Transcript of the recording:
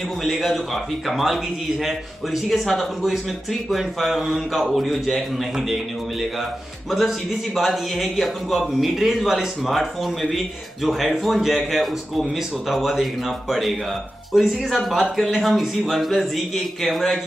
को मिलेगा, जो काफी कमाल की चीज है। और इसी के साथ अपन को इसमें 3.5 mm का ऑडियो जैक नहीं देखने को मिलेगा। मतलब सीधी सी बात यह है कि अपन को अब मिड रेंज वाले स्मार्टफोन में भी जो हेडफोन जैक है उसको मिस होता हुआ देखना पड़ेगा। और इसी के साथ बात कर ले हम इसी OnePlus Z के कैमरा की।